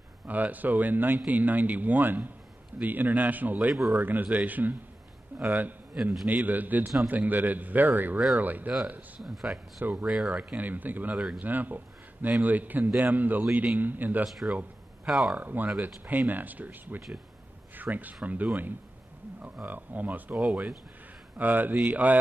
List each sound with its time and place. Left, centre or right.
0.3 s speech: right
9.2 s speech: centre
9.8 s speech: right
10.0 s speech: centre
10.3 s speech: right
14.2 s speech: centre
15.3 s speech: right